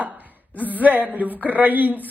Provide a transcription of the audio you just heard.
Землю українську.